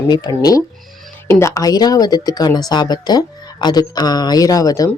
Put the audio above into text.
கம்மி பண்ணி இந்த ஐராவதத்துக்கான சாபத்தை அது ஐராவதம்.